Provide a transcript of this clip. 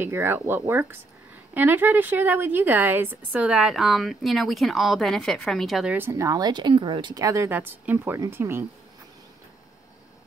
Figure out what works. And I try to share that with you guys so that, you know, we can all benefit from each other's knowledge and grow together. That's important to me.